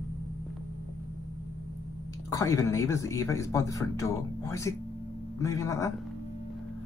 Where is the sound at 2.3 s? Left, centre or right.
Centre.